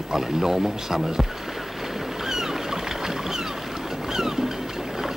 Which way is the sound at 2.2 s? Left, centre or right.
Centre.